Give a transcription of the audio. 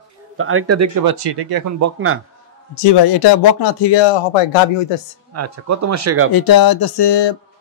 তো আরেকটা দেখতে পাচ্ছি, এটা কি এখন বকনা? জি ভাই, এটা বকনা থেকে হপায় গাভী হইতাছে। আচ্ছা, কত মাসে গাভ? এটা হইতাছে।